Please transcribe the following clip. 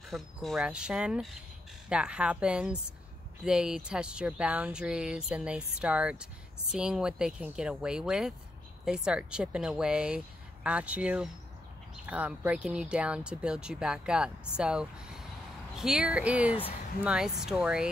Progression that happens. They test your boundaries and they start seeing what they can get away with. They start chipping away at you, breaking you down to build you back up. So here is my story.